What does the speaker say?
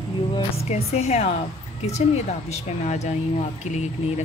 Viewers, कैसे हैं आप? किचन विद आबिश पे मैं आ जाई हूँ आपके लिए एक नई।